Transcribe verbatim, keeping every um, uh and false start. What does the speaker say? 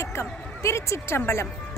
வணக்கம். திருச்சிற்றம்பலம்.